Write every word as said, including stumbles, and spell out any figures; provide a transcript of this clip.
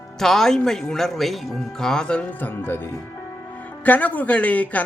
தாய்மை உணர்வை உன் காதல் தந்தது. கனவுகளே.